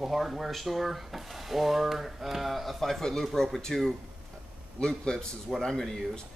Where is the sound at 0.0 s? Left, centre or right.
Centre.